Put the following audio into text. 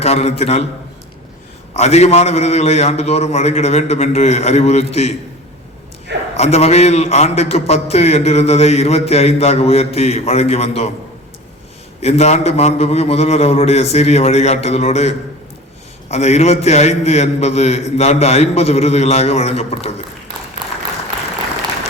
காரணத்தினால் அதிகமான விருதுகளை ஆண்டுதோறும் வழங்கிட வேண்டும் என்று அறிவுறுத்தி, அந்த வகையில் ஆண்டுக்கு 10 என்றிருந்ததை 25ஆக உயர்த்தி வழங்கி வந்தோம். இந்த ஆண்டு மாண்புமிகு முதல்வர் அவருடைய சீரிய வழிகாட்டுதலோடு அந்த 25 என்பது இந்த ஆண்டு 50 விருதுகளாக வழங்கப்பட்டது.